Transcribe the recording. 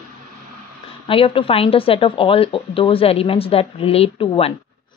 Now you have to find a set of all those elements that relate to 1.